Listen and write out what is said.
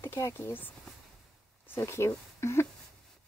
The khakis. So cute.